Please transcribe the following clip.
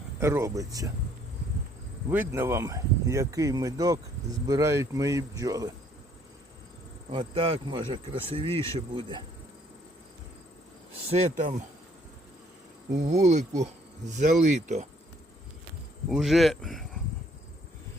Робиться. Видно вам, який медок збирають мої бджоли. Отак, може, красивіше буде. Все там у вулику залито. Уже.